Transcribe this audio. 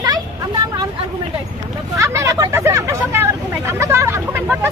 নাই। আমরা আর্গুমেন্ট আইছি, আপনারা করতেছেন আপনার সঙ্গে আর্গুমেন্ট, আমরা তো আর্গুমেন্ট করতেছি।